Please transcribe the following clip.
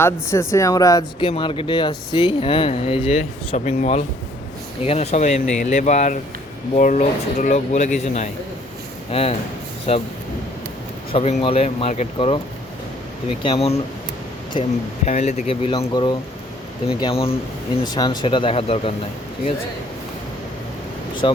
আজ শেষে আমরা আজকে মার্কেটে আসছি। হ্যাঁ, এই যে শপিং মল, এখানে সবাই এমনি লেবার, বড় লোক ছোটো লোক বলে কিছু নাই। হ্যাঁ, সব শপিং মলে মার্কেট করো। তুমি কেমন ফ্যামিলি থেকে বিলং করো, তুমি কেমন ইনসান, সেটা দেখার দরকার নাই, ঠিক আছে? সব।